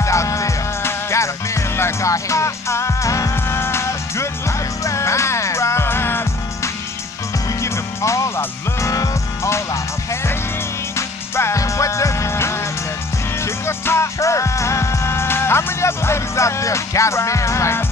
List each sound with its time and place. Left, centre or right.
0.0 s music: left
11.0 s music: left